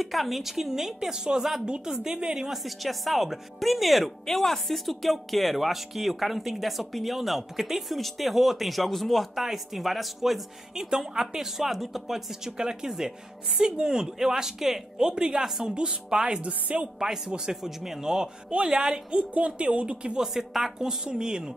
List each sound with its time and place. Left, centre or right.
0.0 s speech: centre
1.1 s speech: right
2.5 s speech: centre
4.3 s speech: centre
9.3 s speech: centre
10.7 s speech: centre
16.4 s a woman's voice: right
17.0 s speech: centre
18.5 s a woman's voice: right
18.8 s speech: right
19.4 s speech: right
20.2 s speech: centre; by 21.5 s right